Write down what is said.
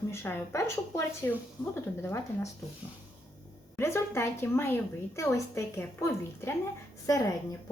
Мішаю першу порцію, буду додавати наступну. В результаті має вийти ось таке повітряне середнє.